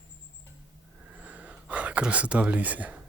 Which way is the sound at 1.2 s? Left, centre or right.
Centre.